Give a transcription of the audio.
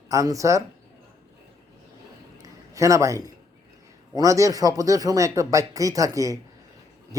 Answer, সেনাবাহিনী। ওনাদের শপথের সময় একটা বাক্যই থাকে।